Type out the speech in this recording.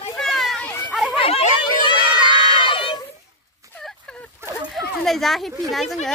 दिनै जा हेपि ना जोङो।